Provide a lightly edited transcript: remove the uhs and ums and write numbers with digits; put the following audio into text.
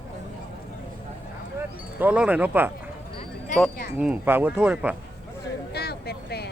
ต่อรองหน่อยเนาะป้า ต่อฝากเบอร์โทรเลยป้า 0988